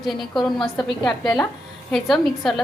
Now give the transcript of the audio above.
जेणेकरून मस्तपैकी आपल्याला ह्याचं मिक्सरला.